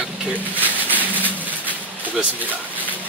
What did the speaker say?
시작해 보겠습니다.